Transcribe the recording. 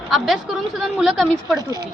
अभ्यास करून सुद्धा मुलं कमीच पडत होती.